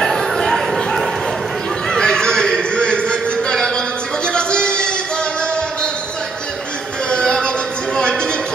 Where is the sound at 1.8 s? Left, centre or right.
Centre.